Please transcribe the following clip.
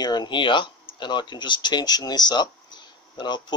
Here and here, and I can just tension this up, and I'll put